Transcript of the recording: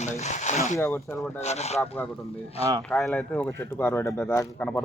మంచిగా వర్షాలు పడ్డా కానీ డ్రాప్ కాకుండా ఉంది. కాయలు అయితే ఒక చెట్టుకు 60-70 దాకా కనపడుతుంది.